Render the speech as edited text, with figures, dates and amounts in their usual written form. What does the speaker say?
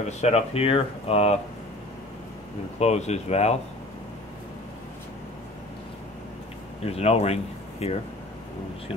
Have a setup here. I'm going to close this valve. There's an O-ring here. I'm just going